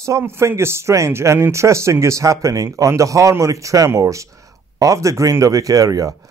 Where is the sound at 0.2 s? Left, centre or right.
Right.